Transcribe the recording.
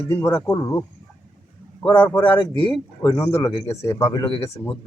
দিন ভরা করলো, করার পরে আরেকদিন ওই নন্দ লগে গেছে, বাবির লগে গেছে।